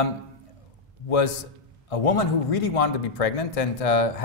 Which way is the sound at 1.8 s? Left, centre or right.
Left.